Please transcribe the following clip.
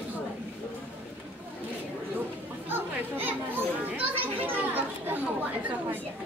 あそこが餌場なのにね。